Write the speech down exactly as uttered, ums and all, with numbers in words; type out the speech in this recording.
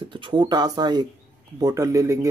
तो छोटा सा एक बोतल ले लेंगे।